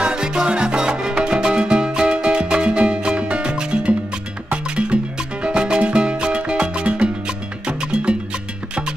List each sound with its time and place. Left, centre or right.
0.0 s salsa music: centre
4.5 s music: right